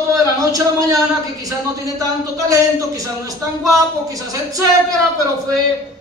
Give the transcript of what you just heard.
De la noche a la mañana que quizás no tiene tanto talento, quizás no es tan guapo, quizás etcétera, pero fue